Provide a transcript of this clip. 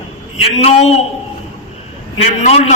ఎన్నో. Nem non.